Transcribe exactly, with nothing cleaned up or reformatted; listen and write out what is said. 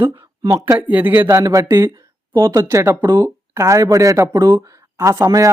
మొక్క ఎదిగే దాన్ని బట్టి, పూతొచ్చేటప్పుడు, కాయబడేటప్పుడు ఆ సమయ.